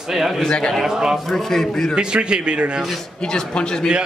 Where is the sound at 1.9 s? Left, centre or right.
Right.